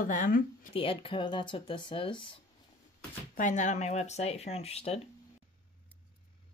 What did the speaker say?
Them. The Edco, that's what this is. Find that on my website if you're interested.